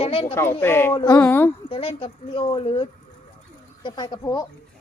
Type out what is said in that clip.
จะเล่นกับพี่ลีโอหรือ เออ จะเล่นกับลีโอหรือ จะไปกับโพะ